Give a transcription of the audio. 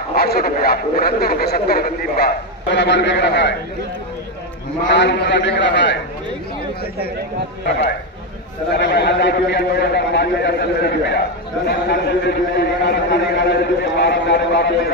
800 रुपया, 69 रुपये, 70 रुपये, तीन बार। माल बिक रहा है, माल बिक रहा है। चलो भाई, 1000 रुपया, 2000, 5000, 10 रुपया, 10 रुपया, 11, 11.5 रुपया, 12, 12.5।